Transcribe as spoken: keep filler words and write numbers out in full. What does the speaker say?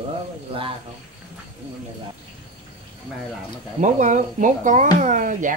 La không? Cũng này làm. Nay làm. Mốt mốt có.